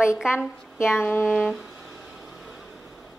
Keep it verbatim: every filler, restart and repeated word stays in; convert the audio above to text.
Kebaikan yang.